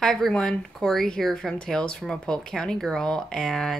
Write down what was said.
Hi everyone, Corey here from Tales from a Polk County Girl, and